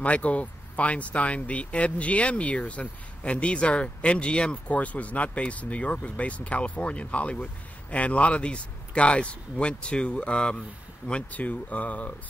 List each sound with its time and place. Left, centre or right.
0.0 s speech: left